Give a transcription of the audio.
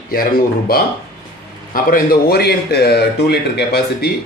200 ரூபாய். அப்புறம் இந்த orient 2 litre capacity.